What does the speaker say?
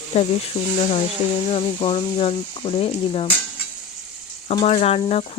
বেশ সুন্দর হয়, সেই জন্য আমি গরম জল করে দিলাম। আমার রান্না খুব।